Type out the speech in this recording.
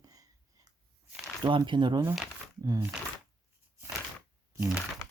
또 한편으로는.